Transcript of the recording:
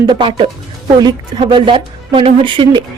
Pathak, police Havaldar Manohar Shinde.